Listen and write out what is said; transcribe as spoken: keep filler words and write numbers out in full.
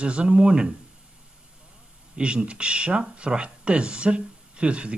Iẓiẓen munen. Ij n tkecca truḥ tazzel tudef.